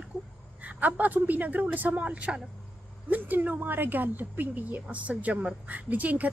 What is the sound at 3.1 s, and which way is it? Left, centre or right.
Speech, right.